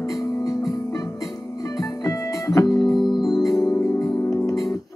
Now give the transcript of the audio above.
(no speech)